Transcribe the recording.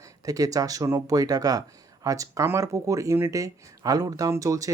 থেকে 490 টাকা। আজ কামারপুকুর ইউনিটে আলুর দাম চলছে।